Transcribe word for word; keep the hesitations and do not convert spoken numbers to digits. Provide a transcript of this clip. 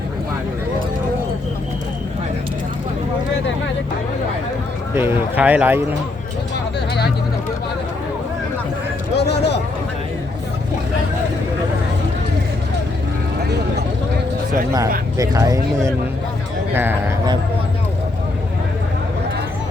เดขายหลายอยู่นะ ส่วนมากได้ขายหมื่น ห้านะครับ